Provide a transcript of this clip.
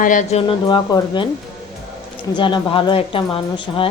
জন্য দোয়া করবেন যেন ভালো একটা মানুষ হয়।